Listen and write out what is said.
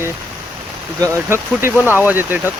ढगफुटी पण आवाज येतोय, ढग.